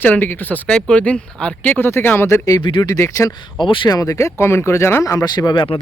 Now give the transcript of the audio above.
চ্যানেলটিকে একটু সাবস্ক্রাইব করে দিন। আর কে কোথা থেকে আমাদের এই ভিডিওটি দেখছেন অবশ্যই আমাদেরকে কমেন্ট করে জানান, আমরা সেভাবে আপনাদের।